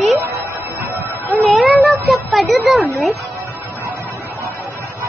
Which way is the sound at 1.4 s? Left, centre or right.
Centre.